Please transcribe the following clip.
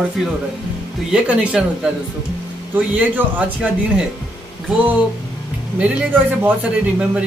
Feel हो रहा है। तो ये कनेक्शन होता है दोस्तों। तो ये जो आज का दिन है वो मेरे लिए तो ऐसे बहुत सारे रिमेम्बरिंग।